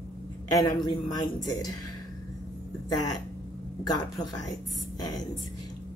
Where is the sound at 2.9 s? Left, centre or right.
Centre.